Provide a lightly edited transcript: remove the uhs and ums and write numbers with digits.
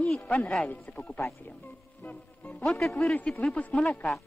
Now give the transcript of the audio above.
Понравятся покупателям. Вот как вырастет выпуск молока.